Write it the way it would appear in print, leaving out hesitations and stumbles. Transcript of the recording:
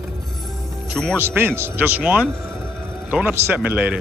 Two more spins. Just one? Don't upset me, lady.